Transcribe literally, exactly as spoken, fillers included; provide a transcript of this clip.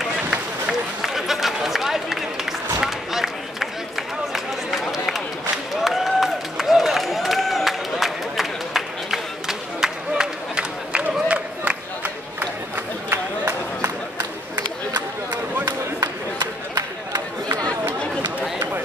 Zwei bitte, die nächsten zwei.